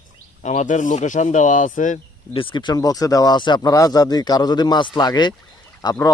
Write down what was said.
আমাদের লোকেশন দেওয়া আছে, ডিসক্রিপশন বক্সে দেওয়া আছে। আপনারা যদি কারো যদি মাছ লাগে আপনারা।